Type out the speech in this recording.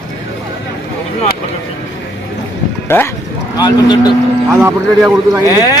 ഏ? ആ 48 അടിയാ കൊടുത്ത്.